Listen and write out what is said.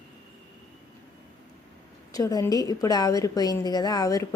చూడండి, ఇప్పుడు ఆవిరిపోయింది కదా.